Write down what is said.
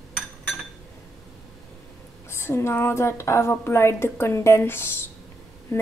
So now that I've applied the condensed